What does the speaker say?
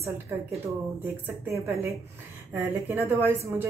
Consult करके तो देख सकते हैं पहले, लेकिन अदरवाइज़ मुझे।